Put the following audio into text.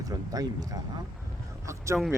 그런 땅입니다. 확정.